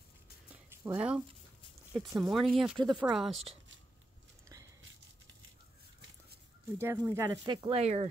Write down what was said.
Well, it's the morning after the frost. We definitely got a thick layer.